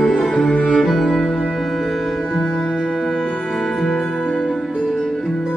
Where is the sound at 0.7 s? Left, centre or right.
Centre.